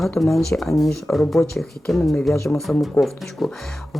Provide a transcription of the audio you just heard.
Менші, аніж робочих, якими ми в'яжемо саму кофточку.